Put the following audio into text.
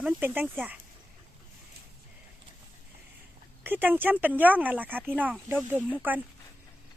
มันเป็นจังเสีย คือจังแชมเป็นย่องอะล่ะค่ะพี่น้องดมดมๆก่อน